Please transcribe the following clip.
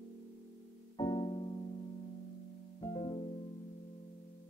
(no speech)